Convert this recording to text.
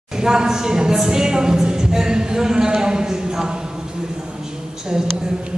Grazie davvero. Noi non abbiamo presentato il cortometraggio. Certo.